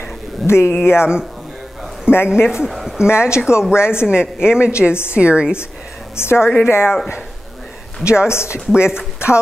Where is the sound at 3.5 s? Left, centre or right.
Left.